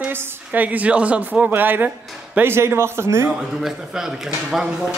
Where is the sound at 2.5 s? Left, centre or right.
Right.